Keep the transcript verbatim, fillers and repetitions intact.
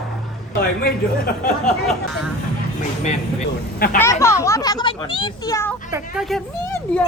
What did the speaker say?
ต่อยไม่โดน ไม่แม่นไม่โดน แม่บอกว่าแพ้ก็ไปนิดเดียว แต่ก็แค่นิดเดียว